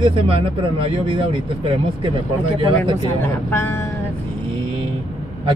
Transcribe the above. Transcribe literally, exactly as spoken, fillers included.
De semana, pero no ha llovido ahorita. Esperemos que mejor no Hay que ponernos llueva hasta que a lleguemos. Lavar. Sí.